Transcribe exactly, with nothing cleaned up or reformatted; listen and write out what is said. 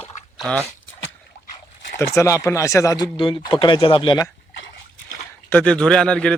हा, तर चला, आपण अशाच अजून दोन पकडायच्यात आपल्याला. तर ते झोरे आणायला गेले.